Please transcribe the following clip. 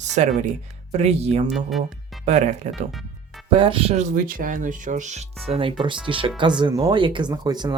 Сервері. Приємного перегляду. Перше ж, звичайно, що ж, це найпростіше казино, яке знаходиться на